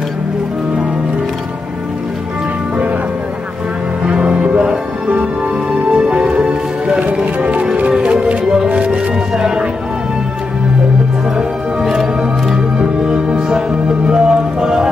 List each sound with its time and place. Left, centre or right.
4.0 s music: right
5.9 s music: right
7.3 s music: right
11.3 s music: centre
13.1 s music: centre